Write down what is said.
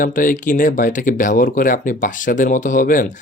কিনে বা এটাকে ব্যবহার করে আপনি বাদশাদের মতো হবেন?